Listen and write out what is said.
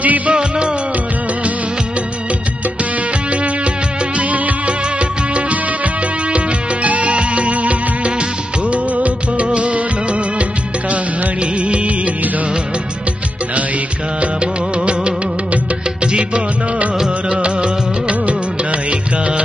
ଜୀବନର। ଗୋପନ କାହାଣୀର ନାୟିକା ମୋ ଜୀବନର ନାୟିକା।